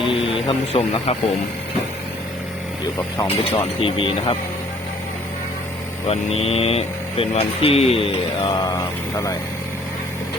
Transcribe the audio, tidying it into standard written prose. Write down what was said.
ท่านผู้ชมนะครับผม อยู่กับช่องบิจอนทีวีนะครับ วันนี้เป็นวันที่ เท่าไหร่